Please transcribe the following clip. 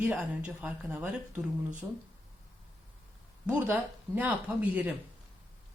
Bir an önce farkına varıp durumunuzun, burada ne yapabilirim?